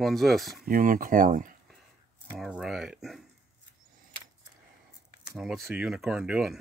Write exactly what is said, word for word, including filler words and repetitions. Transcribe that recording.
One's this? Unicorn. All right. Now what's the unicorn doing?